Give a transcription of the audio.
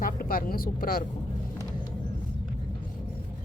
சாப்பிட்டு பாருங்கள், சூப்பராக இருக்கும்.